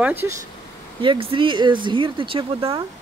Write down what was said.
Бачиш, як з гір тече вода?